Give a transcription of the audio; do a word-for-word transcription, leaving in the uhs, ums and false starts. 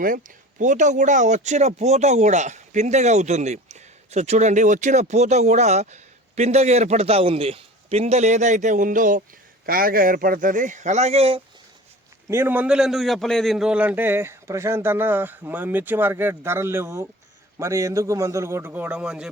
పూత కూడా వచ్చిన పూత కూడా పిందెగా అవుతుంది. సో చూడండి, వచ్చిన పూత కూడా పిందెగా ఏర్పడుతూ ఉంది. పిందెలు ఏదైతే ఉందో కాయగా ఏర్పడుతుంది. అలాగే నేను మందులు ఎందుకు చెప్పలేదు ఇన్ని రోజులు అంటే, ప్రశాంత్ అన్న మిర్చి మార్కెట్ ధరలు లేవు, మరి ఎందుకు మందులు కొట్టుకోవడం అని చెప్పి.